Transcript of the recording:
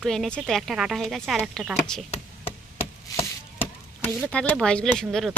এনেছে, তো একটা কাটা হয়ে গেছে আর একটা কাটছে। এগুলো থাকলে ভয়েসগুলো সুন্দর হতো।